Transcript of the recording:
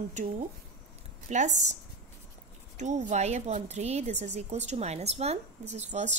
2 plus 2y upon 3, this is equals to minus 1. This is first.